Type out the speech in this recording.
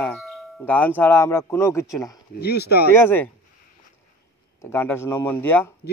গান ছাড়া আমরা কোনো কিচ্ছু না। জি উস্তাদ। ঠিক আছে, তো গানটা শুনো মন দিয়া। জি।